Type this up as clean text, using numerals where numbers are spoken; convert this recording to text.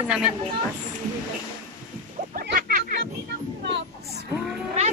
Namin bukas.